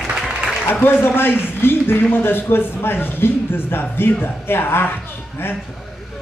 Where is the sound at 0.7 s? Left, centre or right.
Left.